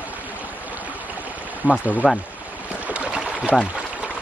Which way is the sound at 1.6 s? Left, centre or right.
Right.